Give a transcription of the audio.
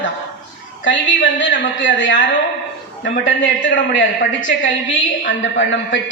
கல்வி வந்து நமக்கு அதை யாரும் நம்மகிட்ட இருந்து எடுத்துக்கிட முடியாது. படித்த கல்வி அந்த நம் பெற்ற.